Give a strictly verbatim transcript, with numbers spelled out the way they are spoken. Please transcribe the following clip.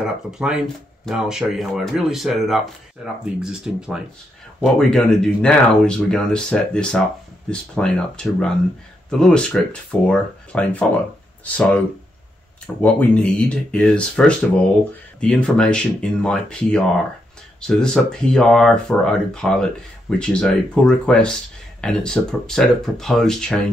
Up the plane. Now I'll show you how I really set it up, set up the existing planes. What we're going to do now is we're going to set this up, this plane up to run the Lua script for plane follow. So what we need is, first of all, the information in my P R. So this is a P R for ArduPilot, which is a pull request, and it's a set of proposed changes.